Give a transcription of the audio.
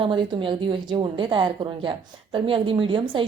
मध्ये तुम्ही अगदी हे जे उंडे तयार करून घ्या. तर मी अगदी मीडियम साईज.